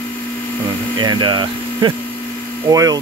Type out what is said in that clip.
And oil.